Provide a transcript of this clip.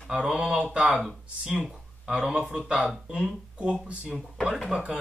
Aroma maltado, 5. Aroma frutado, 1. Corpo, 5. Olha que bacana.